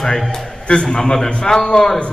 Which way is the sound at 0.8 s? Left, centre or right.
Left.